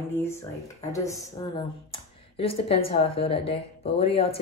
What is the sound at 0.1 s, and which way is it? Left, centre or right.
Speech, centre.